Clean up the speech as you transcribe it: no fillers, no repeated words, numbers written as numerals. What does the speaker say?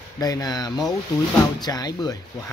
Đây là mẫu túi bao trái bưởi của.